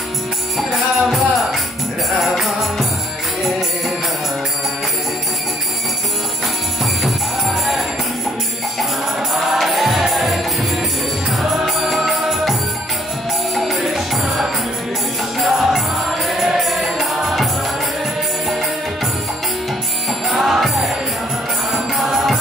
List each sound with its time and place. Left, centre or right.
0.6 s music: centre
7.4 s music: centre
9.3 s music: centre
11.6 s music: centre
13.6 s music: centre
20.2 s music: centre